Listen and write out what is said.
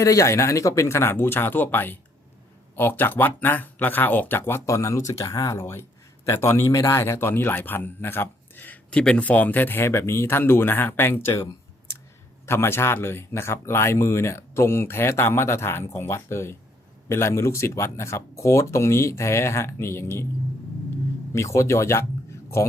ได้ใหญ่นะ อันนี้ก็เป็นขนาดบูชาทั่วไป ออกจากวัดนะ ราคาออกจากวัดตอนนั้นรู้สึกจะ500แต่ตอนนี้ไม่ได้แล้วตอนนี้หลายพันนะครับ ที่เป็นฟอร์มแท้ๆแบบนี้ท่านดูนะฮะแป้งเจิม ธรรมชาติเลยนะครับ ลายมือเนี่ยตรงแท้ตามมาตรฐานของวัดเลย เป็นลายมือลูกศิษย์วัดนะครับ โค้ดตรงนี้แท้ฮะนี่อย่างนี้ มีโค้ดยอยักษ์ของ